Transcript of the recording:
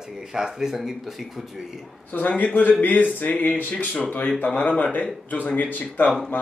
છે કે શાસ્ત્રીય સંગીત તો શીખવું જ જોઈએ. સો સંગીતનો જે બેઝ છે એ શીખશો તો એ તમારા માટે, જો સંગીત શીખતા.